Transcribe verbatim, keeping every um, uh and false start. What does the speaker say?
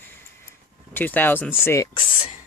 two thousand six.